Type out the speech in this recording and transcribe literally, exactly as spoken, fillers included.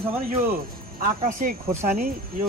छ भने यो आकाशे खोर्सानी यो।